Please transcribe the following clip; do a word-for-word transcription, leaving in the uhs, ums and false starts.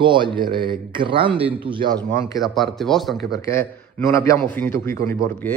Cogliere grande entusiasmo anche da parte vostra, anche perché non abbiamo finito qui con i board game.